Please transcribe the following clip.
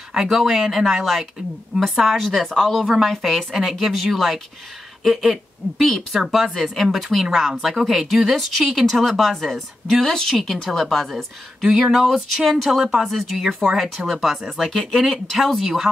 I go in and I like massage this all over my face, and it gives you like, it beeps or buzzes in between rounds. Like, okay, do this cheek until it buzzes. Do this cheek until it buzzes. Do your nose, chin till it buzzes. Do your forehead till it buzzes. Like it, and it tells you how